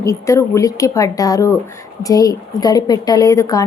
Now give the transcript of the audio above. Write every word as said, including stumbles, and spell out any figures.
ఇద్దరూ ఉలిక్కిపడ్డారు. జై గడిపెట్టలేదు. కానీ.